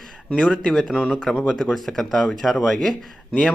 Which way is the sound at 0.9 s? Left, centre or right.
Centre.